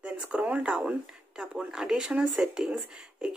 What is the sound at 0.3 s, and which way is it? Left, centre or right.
Speech, right.